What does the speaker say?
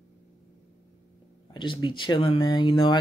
I just be chilling, man. You know, I